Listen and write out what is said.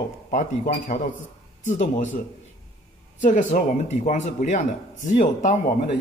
把底光调到自动模式。这个时候我们底光是不亮的，只有当我们的。